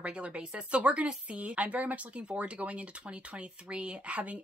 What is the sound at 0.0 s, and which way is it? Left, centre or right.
Speech, right.